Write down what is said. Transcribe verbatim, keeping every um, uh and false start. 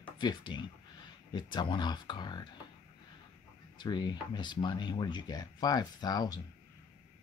fifteen. It's a one-off card. Three, miss money. What did you get? five thousand.